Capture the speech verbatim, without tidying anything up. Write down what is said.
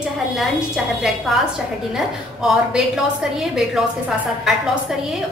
चाहे लंच, चाहे ब्रेकफास्ट, चाहे डिनर, और वेट लॉस करिए, वेट लॉस के साथ साथ फैट लॉस करिए।